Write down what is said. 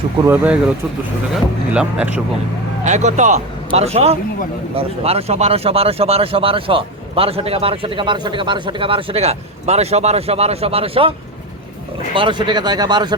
শুক্রবার পেয়ে গেল 1400 টাকা, নিলাম 100 কম। কত? 1200, 1200, 1200, 1200, 1200, 1200, 1200 টাকা, 1200 টাকা, 1200 টাকা, 1200 টাকা, 1200 টাকা, 1200, 1200, 1200, 1200, 1200 টাকা, টাকা 1200।